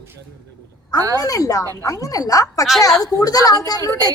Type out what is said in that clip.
അങ്ങനല്ല, പക്ഷെ അത് കൂടുതൽ ആൾക്കാരിലോട്ട്.